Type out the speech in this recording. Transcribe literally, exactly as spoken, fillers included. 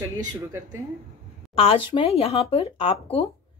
चलिए शुरू करते हैं। आज मैं यहाँ पर आपको।